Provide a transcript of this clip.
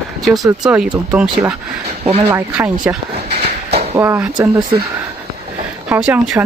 就是这一种东西了。我们来看一下，哇，真的是好像全。